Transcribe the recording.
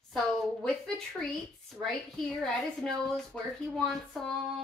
So with the treats right here at his nose where he wants them.